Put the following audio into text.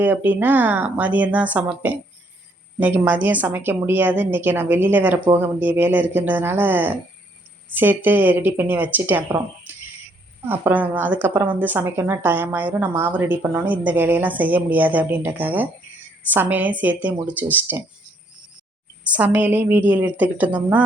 அப்படின்னா மதியம்தான் சமைப்பேன். இன்றைக்கி மதியம் சமைக்க முடியாது. இன்றைக்கி நான் வெளியில் வேறு போக வேண்டிய வேலை இருக்குன்றதுனால சேர்த்து ரெடி பண்ணி வச்சுட்டேன். அப்புறம் அதுக்கப்புறம் வந்து சமைக்கணும்னா டைம் ஆயிரும். நான் மாவு ரெடி பண்ணணும், இந்த வேலையெல்லாம் செய்ய முடியாது அப்படின்றக்காக சமையலையும் சேர்த்தே முடித்து வச்சிட்டேன். சமையலையும் வீடியோவில் எடுத்துக்கிட்டு இருந்தோம்னா.